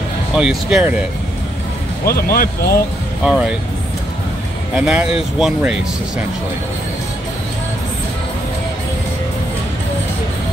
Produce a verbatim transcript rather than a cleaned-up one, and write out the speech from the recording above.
Oh, you scared it. Wasn't my fault. All right. And that is one race, essentially.